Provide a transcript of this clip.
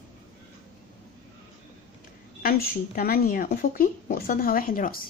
امشي 8 افقي وقصادها 1 رأسي.